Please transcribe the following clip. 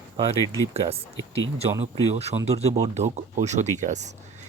বা রেডলিফ গাছ একটি জনপ্রিয় সৌন্দর্যবর্ধক ঔষধি গাছ।